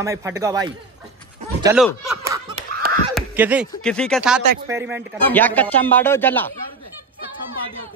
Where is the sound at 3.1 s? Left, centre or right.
Centre.